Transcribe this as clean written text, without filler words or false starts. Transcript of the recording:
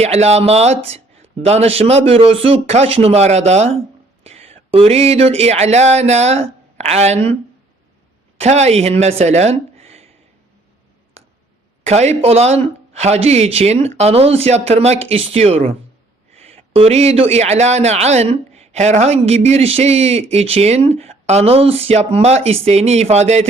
İ'lamat danışma bürosu kaç numarada? Uridul i'lana an taihin mesela, kayıp olan hacı için anons yaptırmak istiyorum. Uridu i'lana an, herhangi bir şey için anons yapma isteğini ifade.